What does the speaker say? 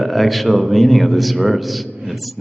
Actual meaning of this verse. It's